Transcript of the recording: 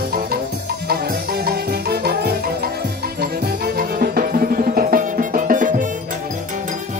(no speech)